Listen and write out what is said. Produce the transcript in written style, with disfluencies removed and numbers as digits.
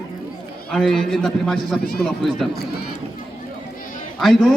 are in the premises of the School of Wisdom. I wrote.